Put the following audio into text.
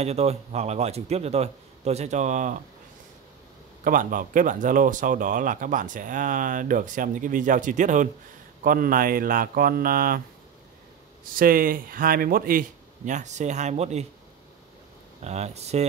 Cho tôi hoặc là gọi trực tiếp cho tôi sẽ cho các bạn vào kết bạn Zalo, sau đó là các bạn sẽ được xem những cái video chi tiết hơn. Con này là con C21i nhá, C21i. Đấy, C.